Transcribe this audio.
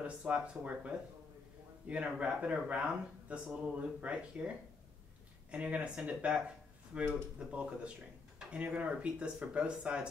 Bit of slack to work with. You're going to wrap it around this little loop right here, and you're going to send it back through the bulk of the string. And you're going to repeat this for both sides.